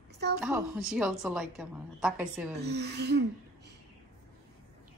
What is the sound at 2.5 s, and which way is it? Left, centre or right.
Speech, right.